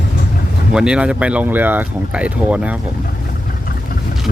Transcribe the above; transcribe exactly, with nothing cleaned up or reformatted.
วันนี้เราจะไปลงเรือของไต่โทนนะครับผม